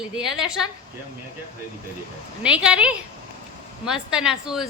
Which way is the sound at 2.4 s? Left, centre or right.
Centre.